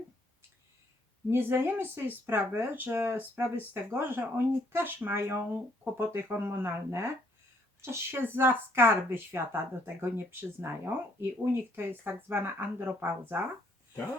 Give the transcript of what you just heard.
Nie zdajemy sobie sprawy z tego, że oni też mają kłopoty hormonalne, chociaż się za skarby świata do tego nie przyznają i u nich to jest tak zwana andropauza. Tak?